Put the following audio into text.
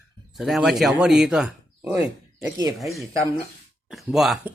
แสดงว่าแข้วบ่ดีตั๊ว โอ้ย ตะกี้ไผสิซ้ำเนาะ บ่